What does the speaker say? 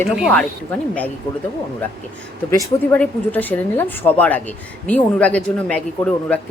নেবো আর একটুখানি ম্যাগি করে দেবো অনুরাগকে। তো বৃহস্পতিবারে পুজোটা সেরে নিলাম সবার আগে, নিয়ে অনুরাগের জন্য ম্যাগি করে অনুরাগকে।